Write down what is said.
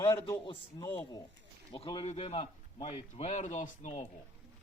Тверду основу. Бо коли людина має тверду основу,